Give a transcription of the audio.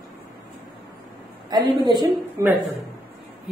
Elimination method.